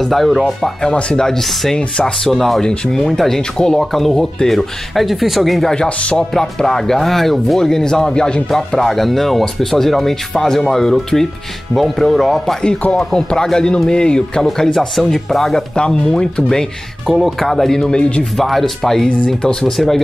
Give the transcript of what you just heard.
Da Europa, é uma cidade sensacional, gente. Muita gente coloca no roteiro. É difícil alguém viajar só para Praga. Ah, eu vou organizar uma viagem para Praga. Não, as pessoas geralmente fazem uma Eurotrip, vão para a Europa e colocam Praga ali no meio, porque a localização de Praga tá muito bem colocada ali no meio de vários países. Então, se você vai